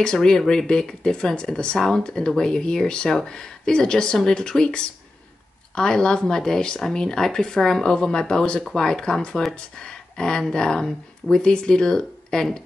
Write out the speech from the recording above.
Makes a really, really big difference in the sound and the way you hear. So these are just some little tweaks. I love my DASHs. I mean, I prefer them over my Bose QuietComfort, and with these little and